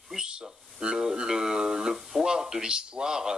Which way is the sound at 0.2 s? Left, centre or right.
Right.